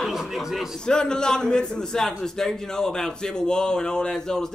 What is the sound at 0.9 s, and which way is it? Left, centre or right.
A man's voice, centre.